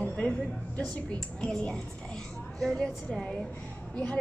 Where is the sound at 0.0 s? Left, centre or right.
Centre.